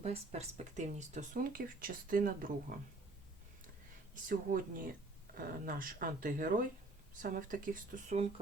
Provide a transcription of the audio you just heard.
Безперспективність стосунків, частина друга. І сьогодні наш антигерой саме в таких стосунках.